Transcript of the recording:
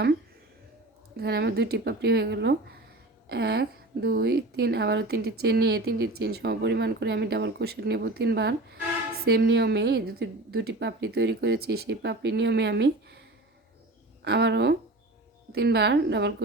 এখানে আমার দুটি পাপড়ি হয়ে গেল, 1 2 3। আবারও তিনটি চেন নিয়ে তিনটি চেন সমপরিমাণ করে আমি ডাবল ক্রোশেট নেব তিনবার। সেম নিয়মে দুটি পাপড়ি তৈরি করেছি, সেই পাপড়ি নিয়মে আমি আবারও তিনবার ডাবল।